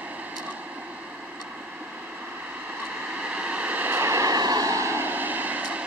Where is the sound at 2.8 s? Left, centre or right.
Right.